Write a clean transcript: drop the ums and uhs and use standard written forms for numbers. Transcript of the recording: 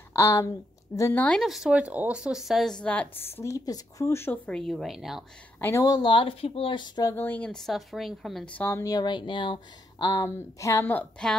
The Nine of Swords also says that sleep is crucial for you right now. I know a lot of people are struggling and suffering from insomnia right now. Pam.